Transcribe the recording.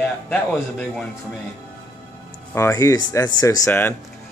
Yeah, that was a big one for me. Oh, that's so sad.